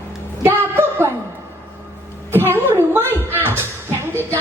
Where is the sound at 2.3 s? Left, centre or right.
Right.